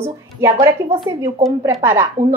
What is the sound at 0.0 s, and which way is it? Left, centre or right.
A woman's voice, centre.